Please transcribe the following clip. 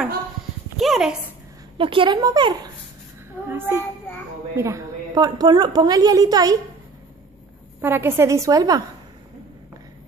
¿Quieres? ¿Los quieres mover? Así. Mira, pon el hielito ahí para que se disuelva.